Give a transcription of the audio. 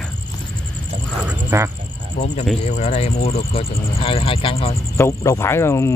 Hả? 400 triệu ở đây mua được chừng hai căn thôi. Đâu phải đâu.